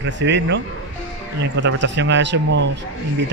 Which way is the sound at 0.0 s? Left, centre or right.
Right.